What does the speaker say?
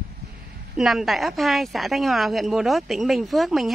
Nằm tại ấp 2, xã Thanh Hòa, huyện Bù Đốp, tỉnh Bình Phước mình.